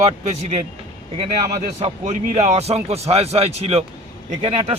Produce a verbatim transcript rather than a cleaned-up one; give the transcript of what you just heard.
Word president, এখানে আমাদের সব কর্মীরা অসংখ্য শয়ে শয়ে ছিল। এখানে একটা।